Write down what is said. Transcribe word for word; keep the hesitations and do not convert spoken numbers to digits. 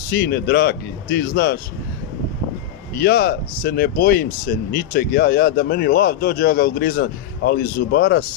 Sine dragi, ti znaš, ja se ne bojim se ničeg, ja, ja da meni lav dođe, ja ga ugrizem, ali zubara.